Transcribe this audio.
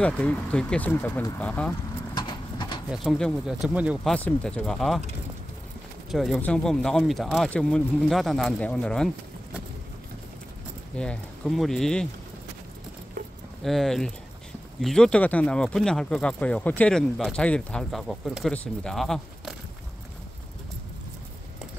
더 있겠습니다. 보니까. 예, 송정부 저번 이거 봤습니다. 제가. 저 영상 보면 나옵니다. 아, 지금 문 닫아 놨네, 오늘은. 예, 건물이, 예, 리조트 같은 건 아마 분양할 것 같고요. 호텔은 뭐 자기들이 다 할 것 같고, 그렇습니다.